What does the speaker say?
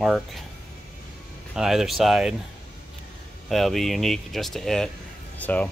Mark on either side. That'll be unique just to it. So.